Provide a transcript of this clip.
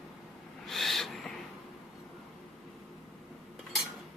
Let's see.